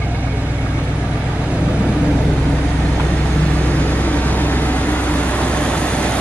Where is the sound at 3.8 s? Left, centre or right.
Left.